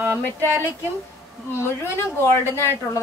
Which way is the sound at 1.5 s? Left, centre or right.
Left.